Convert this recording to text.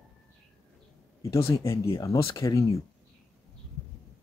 It doesn't end here. I'm not scaring you.